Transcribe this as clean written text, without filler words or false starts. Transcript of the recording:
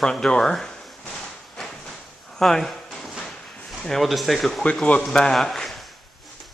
Front door. Hi. And we'll just take a quick look back.